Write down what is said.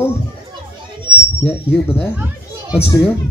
Yeah, you over there. That's for you.